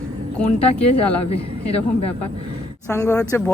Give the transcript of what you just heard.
কোনটা কে চালাবে এরকম ব্যাপার। সঙ্গে হচ্ছে।